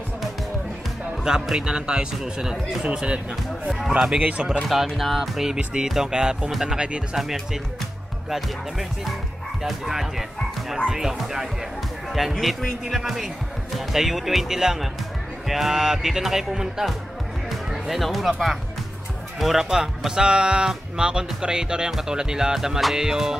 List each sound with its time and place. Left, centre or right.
1.2 s speech: centre
4.2 s speech: right
4.6 s speech: centre
8.3 s speech: centre